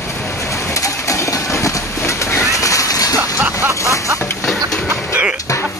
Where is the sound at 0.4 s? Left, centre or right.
Left.